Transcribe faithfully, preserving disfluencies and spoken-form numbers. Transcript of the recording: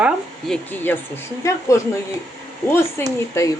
Які я сушу. Я кожної осені та й.